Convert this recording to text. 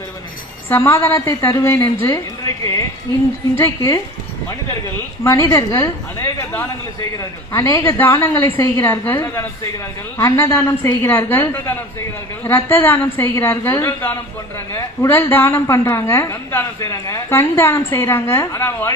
சமாதானத்தை தருவேன் என்று. இன்றைக்கு இன்றைக்கு மனிதர்கள் மனிதர்கள் அநேக தானங்களை செய்கிறார்கள். அநேக தானங்களை செய்கிறார்கள். அன்னதானம் செய்கிறார்கள். அன்னதானம் செய்கிறார்கள். இரத்த தானம் செய்கிறார்கள். இரத்த தானம் செய்கிறார்கள். உடல் தானம் பண்றாங்க. உடல் தானம் பண்றாங்க. கண் தானம் செய்றாங்க. கண் தானம் செய்றாங்க. ஆனா அவங்க.